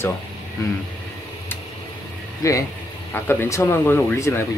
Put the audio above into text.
그래. 아까 맨 처음 한 거는 올리지 말고.